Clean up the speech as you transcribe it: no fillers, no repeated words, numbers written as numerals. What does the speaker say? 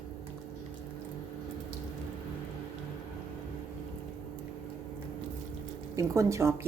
เป็นคนชอบ